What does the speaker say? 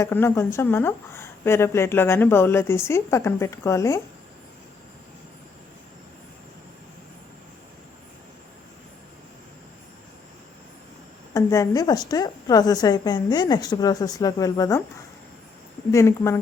లేకుండా కొంచెం మనం వేరే ప్లేట్లో కానీ బౌల్లో తీసి పక్కన పెట్టుకోవాలి. అంతే అండి, ఫస్ట్ ప్రాసెస్ అయిపోయింది. నెక్స్ట్ ప్రాసెస్లోకి వెళ్ళిపోదాం. దీనికి మనకు